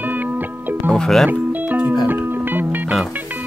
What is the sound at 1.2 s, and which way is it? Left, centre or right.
Music, right.